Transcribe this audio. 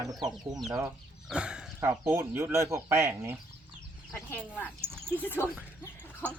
ไปควบคุมเด้อ ข้าวปุ้นหยุดเลยพวกแป้งนี่ ผัดแห้งหมักที่สุดของ